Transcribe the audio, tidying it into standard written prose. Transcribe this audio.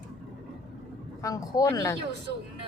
พังโคนล่ะ อยู่สูงเน